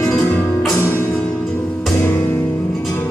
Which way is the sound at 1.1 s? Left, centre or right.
Centre.